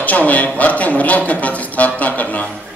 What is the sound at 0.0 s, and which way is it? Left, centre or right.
A man's voice, left.